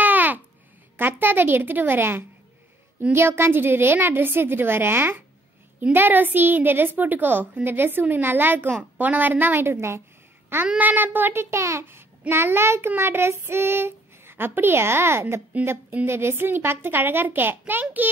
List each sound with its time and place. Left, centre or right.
0.0 s babbling: right
0.9 s a woman's voice: right
10.8 s a child's voice: right